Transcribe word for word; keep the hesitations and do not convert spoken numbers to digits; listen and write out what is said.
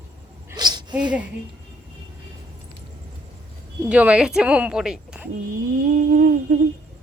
এই দেখ। জমে গেছে মোমপড়ি।